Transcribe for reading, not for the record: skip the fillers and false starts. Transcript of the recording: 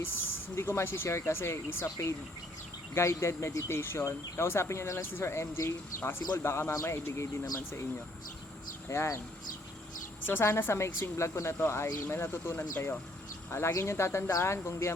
Is, hindi ko ma-share kasi is a paid guided meditation. Kausapin niyo na lang si Sir MJ. Possible, baka mamaya ibigay din naman sa inyo. Ayan. So sana sa maiksing vlog ko na to ay may natutunan kayo. Lagi niyo tatandaan kung di